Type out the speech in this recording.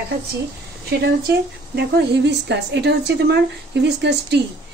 দেখাচ্ছি সেটা হচ্ছে দেখো হিবিস্কাস, এটা হচ্ছে তোমার হিবিস্কাস টি।